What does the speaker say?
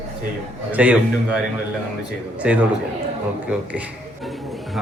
ചെയ്യും. ചെയ്യും. പ്രിന്റും കാര്യങ്ങളെല്ലാം നമ്മൾ ചെയ്തു. ചെയ്തു കൊടുക്കും. Okay okay.